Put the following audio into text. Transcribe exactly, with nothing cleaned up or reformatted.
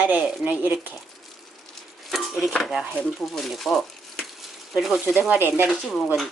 아래는 이렇게 이렇게가 한 부분이고, 그리고 주덩어리 옛날에 씹은 건.